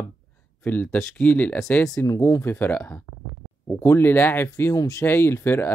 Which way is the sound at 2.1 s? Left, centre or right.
Left.